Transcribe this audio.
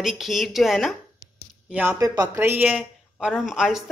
हमारी खीर जो है ना यहाँ पे पक रही है और हम आहिस्ता।